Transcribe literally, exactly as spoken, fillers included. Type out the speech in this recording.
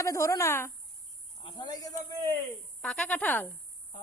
ধরো না, আঠা লেগে যাবে। পাকা কাঁঠাল।